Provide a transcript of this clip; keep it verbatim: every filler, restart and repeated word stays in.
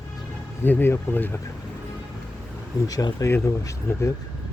Yeni yapılacak. İnşaata yeni başlanacak.